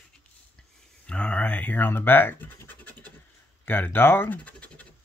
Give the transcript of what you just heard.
All right, here on the back, got a dog.